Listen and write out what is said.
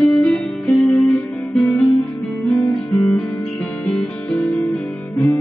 (no speech)